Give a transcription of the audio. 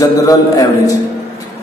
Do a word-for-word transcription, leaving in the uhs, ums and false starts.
General average.